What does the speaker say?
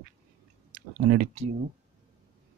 അങ്ങനെ എഡിറ്റ് ചെയ്തു.